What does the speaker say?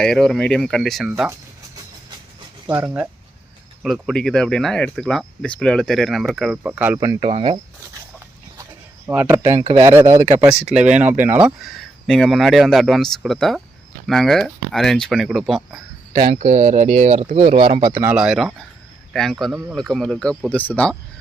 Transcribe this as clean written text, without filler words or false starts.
Tyre ஒரு medium condition தான். பாருங்கள், உங்களுக்கு பிடிக்குது அப்படின்னா எடுத்துக்கலாம். டிஸ்பிளேவில் தெரியிற நம்பருக்கு கால் பண்ணிட்டு வாங்க. வாட்டர் டேங்க் வேறு ஏதாவது கெப்பாசிட்டியில் வேணும் அப்படின்னாலும் நீங்கள் முன்னாடியே வந்து அட்வான்ஸ் கொடுத்தா நாங்கள் அரேஞ்ச் பண்ணி கொடுப்போம். டேங்க்கு ரெடியாகி வரத்துக்கு ஒரு வாரம் 10 நாள் ஆயிரும். டேங்க் வந்து முழுக்க முழுக்க புதுசு தான்.